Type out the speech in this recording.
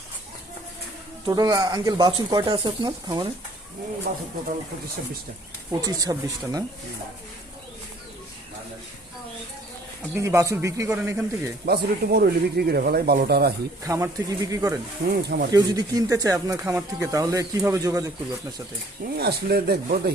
Total uncle বাছুর কয়টা আছে আপনার খামারে? বাছুর টোটাল 25-26টা। 25-26টা না? আপনি কি বাছুর বিক্রি করেন এখান থেকে? বাছুর একটু বড় হইলে বিক্রি করে ফেলাই, ভালোটা রাখি। খামার থেকে বিক্রি করেন? হুম, খামার। কেউ যদি কিনতে চায় আপনার খামার থেকে তাহলে কিভাবে যোগাযোগ করবে আপনার সাথে? আসলে দেখবো।